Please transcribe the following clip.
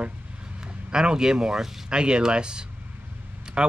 I don't get more. I get less. I